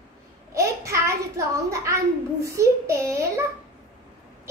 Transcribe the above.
It has long and bushy tail.